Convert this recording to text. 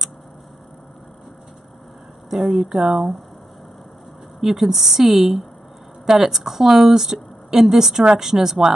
There you go. You can see that it's closed in this direction as well.